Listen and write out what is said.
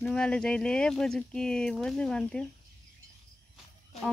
नुमाले जहिले बोजू के बोजू भन्थ्यो।